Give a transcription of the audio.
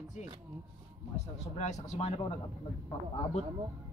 Mga sobra sa kasumana pa ako nagpaabot.